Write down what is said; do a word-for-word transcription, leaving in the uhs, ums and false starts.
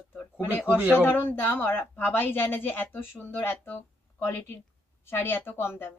মানে খুবই, খুবই এবং- অসাধারণ দাম, আর ভাবাই যায় না যে এত সুন্দর, এত কোয়ালিটির শাড়ি এত কম দামে।